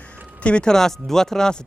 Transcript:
TV 틀어놨어. 누가 틀어놨어?